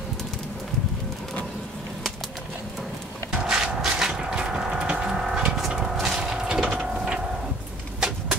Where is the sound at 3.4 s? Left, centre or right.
Centre.